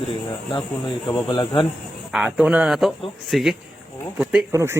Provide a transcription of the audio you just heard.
Diri nga na ako na kababalaghan. Ato na lang ato. Sige. Puti kunog.